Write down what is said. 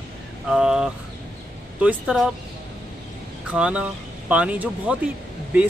तो इस तरह खाना पानी जो बहुत ही।